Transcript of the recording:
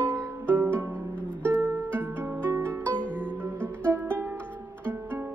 (no speech)